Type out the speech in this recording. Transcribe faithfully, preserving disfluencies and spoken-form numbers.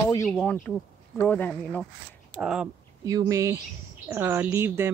You want to grow them, you know. Um, you may uh, leave them.